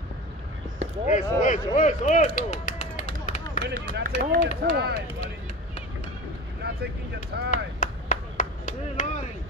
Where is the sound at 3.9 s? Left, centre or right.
Right.